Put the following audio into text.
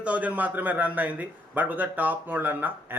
Thousand మాత్రమే run అయింది. But top model అన్న.